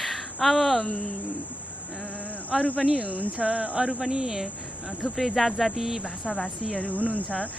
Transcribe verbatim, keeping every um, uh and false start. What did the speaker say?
अब अरू पनि हुन्छ, अरू पनि थुप्रै जात जाति भाषा भाषीहरू हुनुहुन्छ।